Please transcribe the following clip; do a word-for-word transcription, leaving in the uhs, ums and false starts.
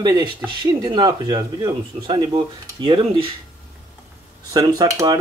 Pembeleşti. Şimdi ne yapacağız biliyor musunuz? Hani bu yarım diş sarımsak vardı.